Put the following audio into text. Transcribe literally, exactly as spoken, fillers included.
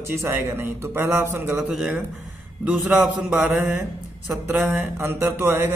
पच्चीस आएगा नहीं, तो पहला ऑप्शन गलत हो जाएगा। दूसरा ऑप्शन बारह है, सत्रह है, अंतर तो आएगा।